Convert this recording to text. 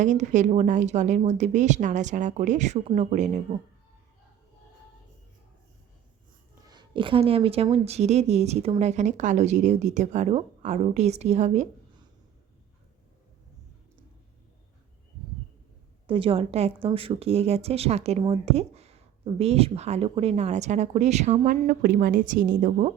কিন্তু ফেলবো না, এই জলের মধ্যে বেশ নাড়াচাড়া করে শুকনো করে নেব। এখানে আমি যেমন জিরে দিয়েছি, তোমরা এখানে কালো জিরেও দিতে পারো, আরও টেস্টি হবে। তো জলটা একদম শুকিয়ে গেছে শাকের মধ্যে। বেশ ভালো করে নাড়াচাড়া করে সামান্য পরিমাণে চিনি দেবো।